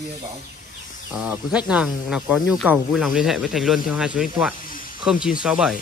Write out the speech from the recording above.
Quý khách hàng nào có nhu cầu vui lòng liên hệ với Thành Luân theo hai số điện thoại 0967.